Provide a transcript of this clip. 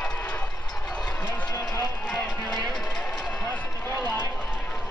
Wes Wells, the ball carrier, crossing the goal line.